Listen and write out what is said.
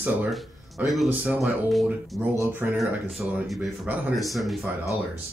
Seller, I'm able to sell my old Rollo printer. I can sell it on eBay for about $175.